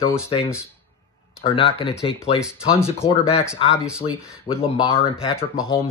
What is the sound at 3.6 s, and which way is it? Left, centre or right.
Speech, left.